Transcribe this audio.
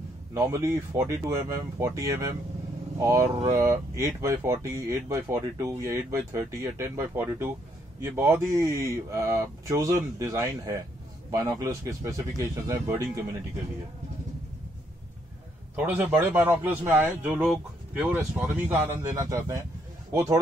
Normally 42 mm, 40 mm और 8x40, 8x42 या 8x30 या 10x42, ये बहुत ही चोजन डिज़ाइन है बाइनोकुलर्स के स्पेसिफिकेशंस हैं बर्डिंग कम्युनिटी के लिए। थोड़े से बड़े बाइनोकुलर्स में आए, जो लोग प्योर एस्ट्रोनॉमी का आनंद लेना चाहते हैं वो थोड़े।